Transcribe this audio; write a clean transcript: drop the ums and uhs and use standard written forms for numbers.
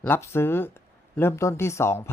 รับซื้อเริ่มต้นที่